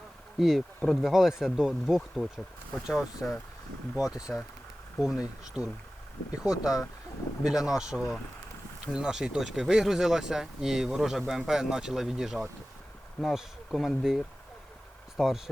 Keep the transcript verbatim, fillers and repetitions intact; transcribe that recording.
І продвигалися до двох точок. Почався відбуватися повний штурм. Піхота біля нашого, біля нашої точки вигрузилася, і ворожа Б М П почала від'їжджати. Наш командир, старший.